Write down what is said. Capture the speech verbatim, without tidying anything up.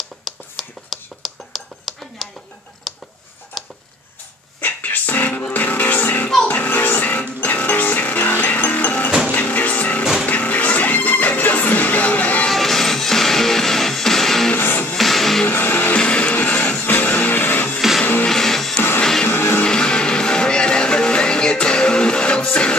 I'm mad at you. If you're sick, if you're sick, if you're sick, if you're sick of it, if you're sick, if you're sick, if you're sick of it. When everything you do don't seem